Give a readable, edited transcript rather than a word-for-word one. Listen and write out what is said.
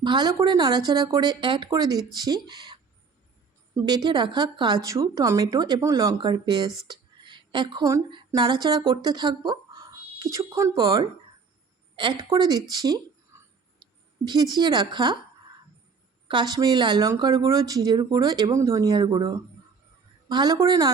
ভালো করে নাড়াচাড়া করে অ্যাড করে দিচ্ছি বেটে রাখা কাজু, টমেটো এবং লঙ্কার পেস্ট। এখন নাড়াচাড়া করতে থাকবো। কিছুক্ষণ পর অ্যাড করে দিচ্ছি ভিজিয়ে রাখা কাশ্মীরি লাল লঙ্কার গুঁড়ো, জিরের গুঁড়ো এবং ধনিয়ার গুঁড়ো। ভালো করে।